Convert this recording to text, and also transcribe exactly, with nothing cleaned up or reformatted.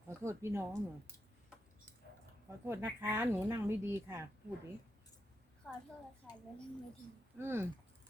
ขอโทษพี่น้องหน่อย ขอโทษนะคะ หนูนั่งไม่ดีค่ะ พูดดิ ขอโทษค่ะหนูนั่งไม่ดี อืม